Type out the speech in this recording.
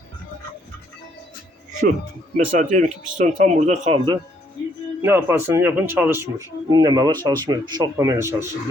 Şu. Mesela diyelim ki piston tam burada kaldı. Ne yaparsanız yapın çalışmıyor. İnleme var, çalışmıyor. Şoklamaya çalışıyor.